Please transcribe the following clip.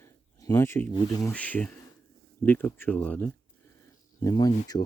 Значить, будемо ще. Дика пчола, да? Нема нічого.